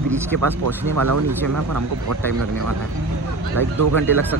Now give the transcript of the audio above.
Bridge के पास पहुंचने वाला हूँ नीचे में, पर हमको बहुत टाइम लगने वाला है, लाइक 2 घंटे लग सकते।